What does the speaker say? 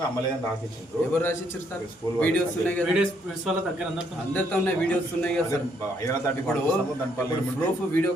అమ్మలేదని రాసి ఇచ్చిండ్రు. ఎవరు రాసిచ్చారు సార్? స్కూల్ వాళ్ళు. వీడియోస్ ఉన్నాయి కదా. వీడియోస్ ప్రెస్ వాళ్ళ దగ్గర అందరితో. అందరితో ఉన్నాయి, వీడియోస్ ఉన్నాయి కదా సార్. హైదరాబాద్ ఇప్పుడు పంపిస్తాము, దాని వల్ల ఇప్పుడు ప్రూఫ్ వీడియో.